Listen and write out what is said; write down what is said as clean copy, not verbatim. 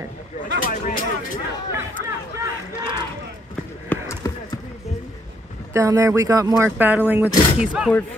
Down there we got Mark battling with McKeesport